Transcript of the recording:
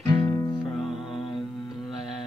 From